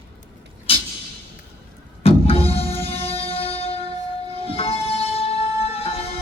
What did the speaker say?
(no speech)